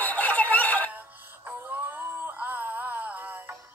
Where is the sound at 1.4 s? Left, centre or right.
Right.